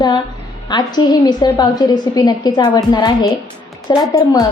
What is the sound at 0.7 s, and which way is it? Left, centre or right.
A woman's voice, centre.